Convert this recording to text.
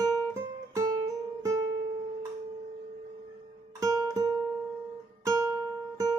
(no speech)